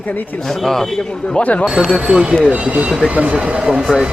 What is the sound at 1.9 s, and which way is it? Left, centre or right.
Speech, centre.